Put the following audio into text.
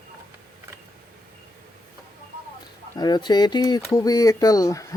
আর হচ্ছে এটি খুবই একটা